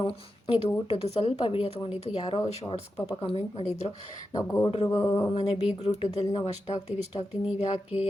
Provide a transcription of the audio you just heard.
ಇದು ಊಟದ್ದು ಸ್ವಲ್ಪ ವಿಡಿಯೋ ತೊಗೊಂಡಿದ್ದು. ಯಾರೋ ಶಾರ್ಟ್ಸ್ ಪಾಪ ಕಮೆಂಟ್ ಮಾಡಿದರು, ನಾವು ಗೌಡ್ರು ಮನೆ ಬೀಗ್ರೂಟದಲ್ಲಿ ನಾವು ಅಷ್ಟಾಗ್ತೀವಿ ಇಷ್ಟಾಗ್ತೀವಿ, ನೀವು ಯಾಕೆ?